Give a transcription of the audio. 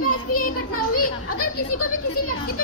भी यही घटना हुई। अगर किसी को भी किसी व्यक्ति पे।